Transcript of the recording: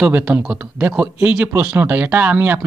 বেতন কত? দেখো, এই যে প্রশ্নটা, এটা আমি।